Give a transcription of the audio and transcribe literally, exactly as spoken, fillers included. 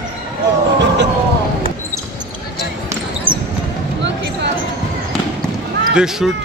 They shoot.